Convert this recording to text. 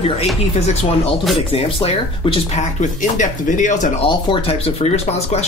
Your AP Physics 1 Ultimate Exam Slayer, which is packed with in-depth videos on all four types of free response questions.